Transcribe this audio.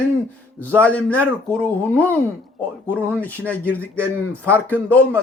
Zalimler grubunun içine girdiklerinin farkında olmadan.